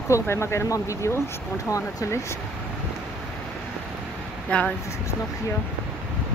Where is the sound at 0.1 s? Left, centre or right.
Left.